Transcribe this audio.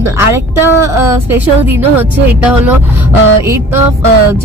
আরেকটা স্পেশাল দিনও হচ্ছে, এটা হলো 8th of